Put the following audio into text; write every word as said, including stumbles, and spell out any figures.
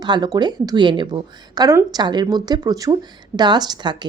ভালো করে ধুয়ে নেব, কারণ চালের মধ্যে প্রচুর ডাস্ট থাকে।